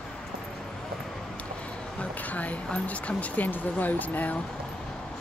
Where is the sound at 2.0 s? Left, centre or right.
Left.